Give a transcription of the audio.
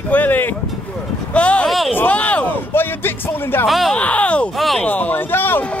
Willy. Oh! Oh! Why your dick's falling down? Oh! Oh! Dick's falling down!